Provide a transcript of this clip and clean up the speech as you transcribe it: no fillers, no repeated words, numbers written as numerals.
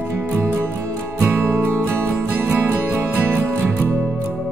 (no speech)